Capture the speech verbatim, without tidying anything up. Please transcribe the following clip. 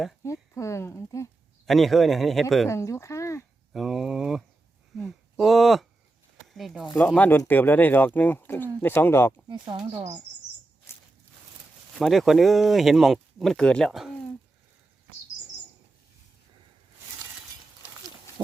เฮ็ดเพิงอันที่ อันนี้เฮ้ยเนี่ยเฮ็ดเพิง เพิงอยู่ค่ะ อ๋อ อืม โอ้ ได้ดอก เลาะมาโดนเติบแล้วได้ดอกหนึง อืม ได้สองดอก ได้สองดอก มาด้วยคนเอ้ยเห็นหมองมันเกิดแล้ว อืม